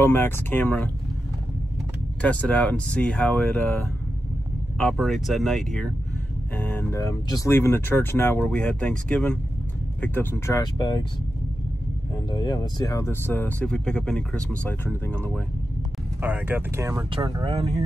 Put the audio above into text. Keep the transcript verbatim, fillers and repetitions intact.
Max camera, test it out and see how it uh, operates at night here. And um, just leaving the church now where we had Thanksgiving, picked up some trash bags. And uh, yeah, let's see how this, uh, see if we pick up any Christmas lights or anything on the way. All right, got the camera turned around here.